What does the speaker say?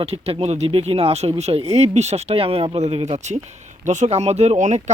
ঠিকঠাক মতো দিবে কি না আসল বিষয়, এই বিশ্বাসটাই আমি আপনাদের থেকে চাচ্ছি। দর্শক, আমাদের অনেক।